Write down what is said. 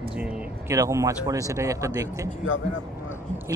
যে কীরকম মাছ পড়ে সেটাই একটা দেখতে।